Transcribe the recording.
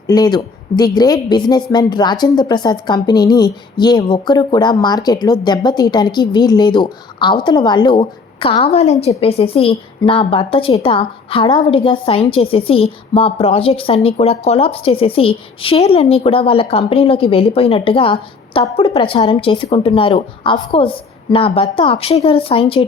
లేదు. The great business man Rajendra Prasad కంపెనీని ఏ ఒక్కరు కూడా మార్కెట్లో దెబ్బతీయటానికి వీల్లేదు. అవతల వాళ్ళు కావాలని చెప్పేసేసి నా భర్త చేత హడావుడిగా సైన్ చేసేసి మా ప్రాజెక్ట్స్ అన్నీ కూడా కొలాప్స్ చేసేసి షేర్లన్నీ కూడా వాళ్ళ కంపెనీలోకి వెళ్ళిపోయినట్టుగా తప్పుడు ప్రచారం చేసుకుంటున్నారు. అఫ్కోర్స్ నా భర్త అక్షయ్ గారు సైన్.